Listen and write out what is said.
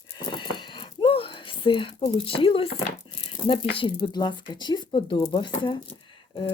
Ну, все, получилось. Напишіть, будь ласка, чи сподобався.